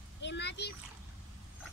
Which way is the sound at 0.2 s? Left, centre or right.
Left.